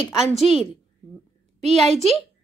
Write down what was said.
अंजीर, PIG।